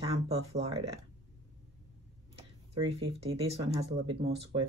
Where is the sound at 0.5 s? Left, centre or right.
Centre.